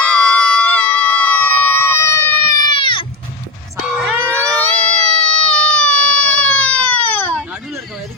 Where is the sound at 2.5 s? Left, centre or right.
Left.